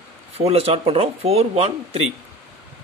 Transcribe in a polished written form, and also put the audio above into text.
4ல் start பண்ணுறோம். 4 1 3.